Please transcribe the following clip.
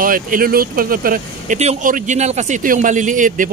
Oh, iluluto pa, pero ito yung original kasi ito yung maliliit, di.